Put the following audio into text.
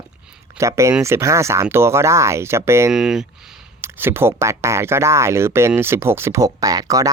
จะเป็น 15 3 ตัวก็ได้ จะเป็น 16 8 8 ก็ได้ หรือเป็น 16 16 8 ก็ได้